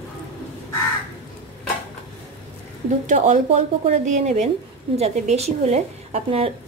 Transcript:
দুধটা অল্প অল্প করে দিয়ে নেবেন, যাতে বেশি হলে আপনার